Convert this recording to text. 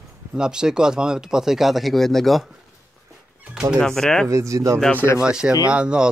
Na przykład mamy tu Patryka takiego jednego. Dzień dobry. Powiedz dzień dobry, siema, siema. No,